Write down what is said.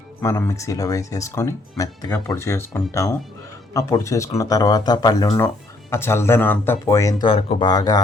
మనం మిక్సీలో వేసేసుకొని మెత్తగా పొడి చేసుకుంటాము. ఆ పొడి చేసుకున్న తర్వాత పళ్ళెంలో ఆ చల్లదనం అంతా పోయేంత వరకు బాగా.